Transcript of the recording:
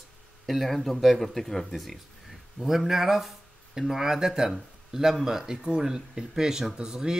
اللي عندهم diverticular disease. مهم نعرف انه عادة لما يكون ال patient صغير.